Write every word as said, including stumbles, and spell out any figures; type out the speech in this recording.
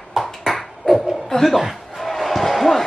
Dedans. Point.